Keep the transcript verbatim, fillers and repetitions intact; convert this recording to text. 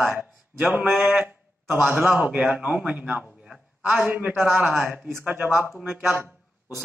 है। जब मैं तबादला हो गया, नौ महीना हो गया, आज ये मैटर आ रहा है, तो इसका जवाब तो मैं क्या दूं?